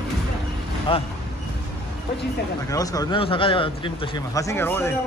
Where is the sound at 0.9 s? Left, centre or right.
Centre.